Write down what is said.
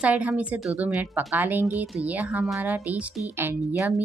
Side हम इसे 2-2 minute पका लेंगे। तो यह हमारा tasty and yummy.